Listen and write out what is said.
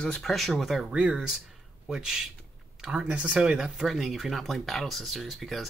There's pressure with our rears, which aren't necessarily that threatening if you're not playing Battle Sisters, because